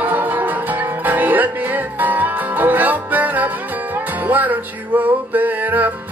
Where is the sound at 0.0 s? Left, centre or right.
Right.